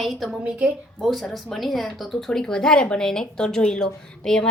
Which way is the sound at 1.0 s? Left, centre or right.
Centre.